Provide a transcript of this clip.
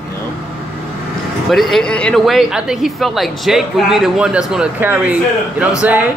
You know? But in a way, I think he felt like Jake would be the one that's going to carry, you know what I'm saying?